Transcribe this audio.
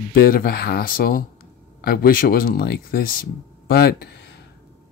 Bit of a hassle. I wish it wasn't like this, but